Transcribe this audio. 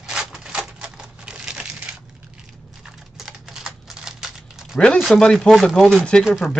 Really? Somebody pulled the golden ticket for